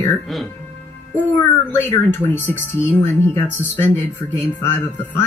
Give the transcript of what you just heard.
Or later in 2016 when he got suspended for Game 5 of the